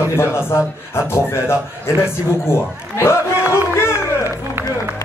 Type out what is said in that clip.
في la salle هاد ال trophée هذا، et merci beaucoup.